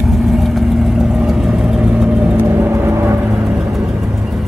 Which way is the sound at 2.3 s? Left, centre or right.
Right.